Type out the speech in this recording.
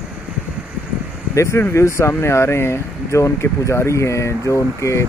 Different views सामने आ रहे हैं, जो उनके पुजारी हैं, जो उनके।